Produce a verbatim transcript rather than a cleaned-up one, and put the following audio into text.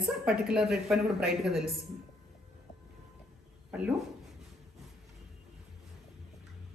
Particular red పైన కూడా బ్రైట్గా తెలుస్తుంది. పళ్ళు.